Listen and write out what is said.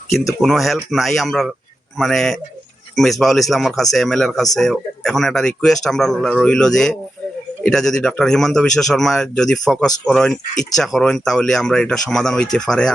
কিন্তু কোনো হেল্প নাই আমরা মানে মিসবাহুল ইসলামের কাছে, এমএলএর কাছে। এখন একটা রিকোয়েস্ট আমরা রইল যে এটা যদি ডক্টর হিমন্ত বিশ্ব শর্মা যদি ফোকাস করেন, ইচ্ছা করেন, তাহলে আমরা এটা সমাধান হইতে পারে।